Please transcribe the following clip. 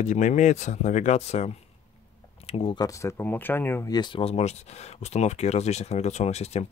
Имеется навигация, Google карты стоит по умолчанию, есть возможность установки различных навигационных систем.